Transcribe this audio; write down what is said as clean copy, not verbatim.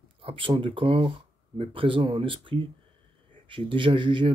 Absent de corps, mais présent en esprit, j'ai déjà jugé.